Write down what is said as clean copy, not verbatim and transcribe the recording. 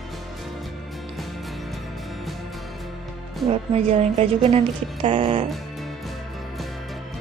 Lewat Majalengka juga nanti kita.